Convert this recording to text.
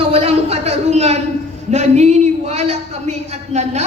Walang katarungan, naniniwala kami at.